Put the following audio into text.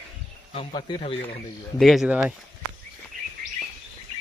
আম পাক থেকে ঠাপি দেবো তখন দেখবি। দেখেছি তো ভাই।